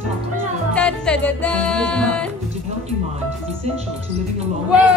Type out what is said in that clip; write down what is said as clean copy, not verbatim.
Dun, dun, dun, dun. Healthy mind is essential to living a long Wow.